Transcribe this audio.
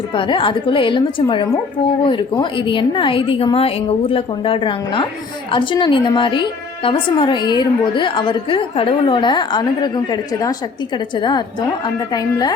இருப்பார். அதுக்குள்ளே எலுமிச்சம்பழமும் பூவும் இருக்கும். இது என்ன ஐதீகமாக எங்கள் ஊரில் கொண்டாடுறாங்கன்னா, அர்ஜுனன் இந்த மாதிரி தவச மரம் ஏறும்போது அவருக்கு கடவுளோட அனுகிரகம் கிடைச்சதா, சக்தி கிடைச்சதா அர்த்தம். அந்த டைமில்.